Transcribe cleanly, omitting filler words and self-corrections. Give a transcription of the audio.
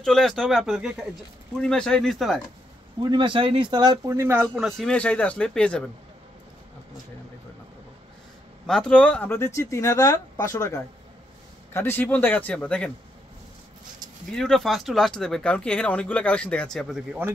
চলে আসতে হবে আপনাদেরকে পূর্ণিমা শাড়ি নিচতলায়, পূর্ণিমা শাড়ি নিচতলায় পূর্ণিমা আলপনা সিমিয়া শাড়িতে আসলে পেয়ে যাবেন। মাত্র আমরা দিচ্ছি 3500 টাকায়। খাঁটি শিপন দেখাচ্ছি আমরা, দেখেন ভিডিওটা first to last দেখবেন, কারণ কি এখানে অনেকগুলো কালেকশন দেখাচ্ছি আপনাদেরকে, অনেক।